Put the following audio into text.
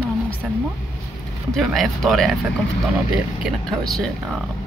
ماما وسلمى ديما معايا فطوري عافاكم في الطوموبيل، كاينه قهوة هنا.